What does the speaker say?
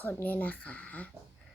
คนด้วยนะคะ